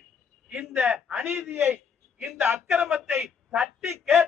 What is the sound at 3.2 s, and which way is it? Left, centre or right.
Speech, right.